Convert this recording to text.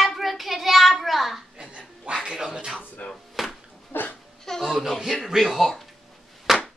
Abracadabra. And then whack it on the top. Sit down. Oh no, hit it real hard.